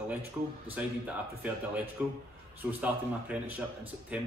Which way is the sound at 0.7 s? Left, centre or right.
Centre.